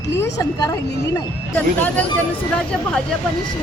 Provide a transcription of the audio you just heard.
कुठलीही शंका राहिलेली नाही. जनता दल, जनसुराज्य, भाजप आणि.